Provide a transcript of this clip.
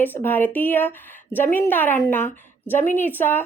भारतीय जमीनदारांना जमिनीचा.